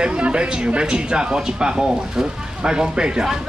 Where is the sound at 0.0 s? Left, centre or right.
Right.